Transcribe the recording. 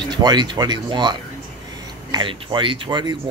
2021. And in 2021,